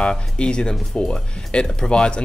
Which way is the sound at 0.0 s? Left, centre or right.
Left.